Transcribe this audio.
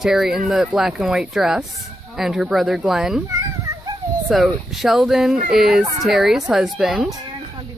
Terry in the black and white dress and her brother Glenn. So Sheldon is Terry's husband.